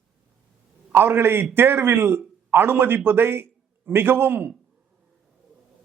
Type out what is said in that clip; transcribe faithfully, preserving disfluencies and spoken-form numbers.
அவர்களை தேர்வில் அனுமதிப்பதை மிகவும்.